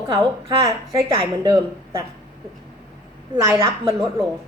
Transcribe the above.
เขาค่าใช้จ่ายเหมือนเดิม แต่ รายรับมันลดลง